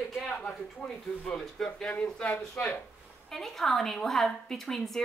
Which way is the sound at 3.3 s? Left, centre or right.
Centre.